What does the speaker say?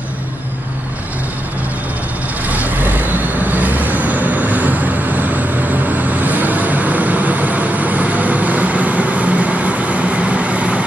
(no speech)